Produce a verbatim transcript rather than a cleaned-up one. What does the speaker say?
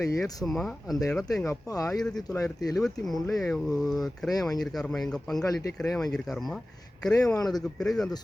இயர்ஸுமா. அந்த இடத்த எங்கள் அப்பா ஆயிரத்தி தொள்ளாயிரத்தி எழுபத்தி மூணில் கிரயம் வாங்கியிருக்காருமா. எங்கள் பங்காளிட்டே கிரயம் வாங்கியிருக்காருமா. கிரயம் வாங்கினதுக்கு பிறகு அந்த.